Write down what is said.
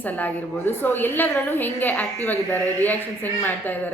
ಆಗಿರ್ಬೋದು, ಸೊ ಎಲ್ಲದರಲ್ಲೂ ಹೆಂಗೆ ಆ್ಯಕ್ಟಿವ್ ಆಗಿದ್ದಾರೆ, ರಿಯಾಕ್ಷನ್ಸ್ ಹೆಂಗೆ ಮಾಡ್ತಾ ಇದ್ದಾರೆ.